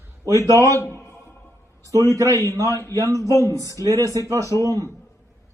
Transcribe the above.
Og i dag står Ukraina i en vanskeligere situasjon.